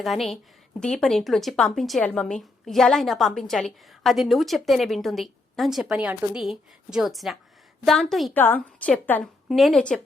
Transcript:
గానే దీపని ఇంట్లోంచి పంపించేయాలి మమ్మీ, ఎలా అయినా పంపించాలి, అది నువ్వు చెప్తేనే వింటుంది అని చెప్పని అంటుంది జ్యోత్స్న. దాంతో ఇక చెప్తాను, నేనే చెప్తాను.